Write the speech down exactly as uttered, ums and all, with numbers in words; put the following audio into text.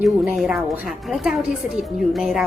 อยู่ในเราค่ะ พระเจ้าที่สถิตอยู่ในเรา